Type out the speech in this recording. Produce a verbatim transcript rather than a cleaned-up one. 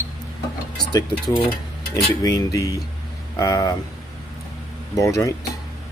Stick the tool in between the um, ball joint.